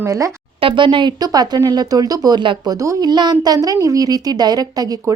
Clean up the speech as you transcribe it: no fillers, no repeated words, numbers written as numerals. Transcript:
ಮೇಲೆ ಟಬ್ಬನ್ನು ಇಟ್ಟು ಪಾತ್ರೆನೆಲ್ಲ ತೊಳೆದು ಬೋರ್ಲಾಕ್ಬೋದು. ಇಲ್ಲ ಅಂತಂದರೆ ನೀವು ಈ ರೀತಿ ಡೈರೆಕ್ಟಾಗಿ ಕೂಡ.